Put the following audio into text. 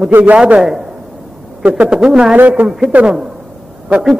मुझे याद है कि सतकून अलैकुम फितनुन।